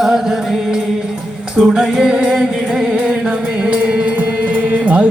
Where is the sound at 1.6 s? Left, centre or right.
Centre.